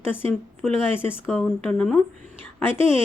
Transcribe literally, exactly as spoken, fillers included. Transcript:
సింపుల్గా వేసేసుకుంటున్నాము. అయితే.